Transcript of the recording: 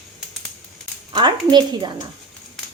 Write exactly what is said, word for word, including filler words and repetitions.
আর মেথি দানা।